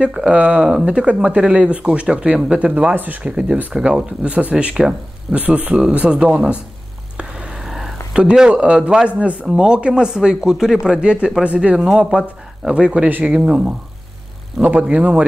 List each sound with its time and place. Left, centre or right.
0.3 s speech: right
2.6 s speech: right
3.3 s speech: centre
4.2 s speech: right
7.2 s vehicle: centre
7.6 s a sound: centre
8.2 s speech: centre